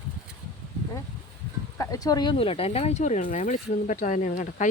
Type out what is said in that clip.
ചൊറിയൊന്നുമില്ല കേട്ടോ. എന്റെ കൈ ചൊറിയണല്ലോ, ഞാൻ വെളിച്ചൊന്നും പറ്റാതെ തന്നെയാണ് കേട്ടോ. കൈ.